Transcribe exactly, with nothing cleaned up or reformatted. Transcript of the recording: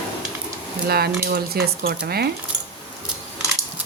ఇలా అన్నీ ఒలిచేసుకోవటమే.